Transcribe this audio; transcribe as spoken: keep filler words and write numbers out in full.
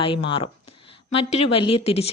മാറും. മറ്റൊരു വലിയ തിരിച്ചടി.